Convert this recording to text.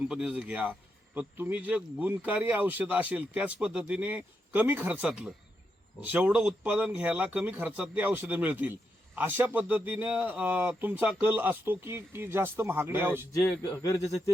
कंपनीचं घ्या, पण तुम्ही जे गुणकारी औषध असेल त्याच पद्धतीने कमी खर्चातलं, जेवढं उत्पादन घ्यायला कमी खर्चातली औषधं मिळतील अशा पद्धतीने तुमचा कल असतो की की जास्त महागडी औषध? जे गरजेचं ते.